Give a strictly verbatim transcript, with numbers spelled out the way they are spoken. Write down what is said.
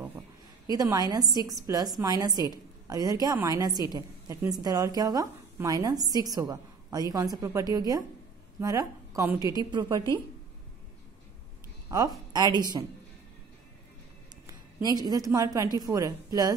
होगा। ये तो minus six plus minus eight, और इधर क्या माइनस एट है, that means इधर और क्या होगा, माइनस सिक्स होगा। और ये कौन सा प्रॉपर्टी हो गया तुम्हारा, commutative property of addition. Next इधर तुम्हारा ट्वेंटी फोर है प्लस।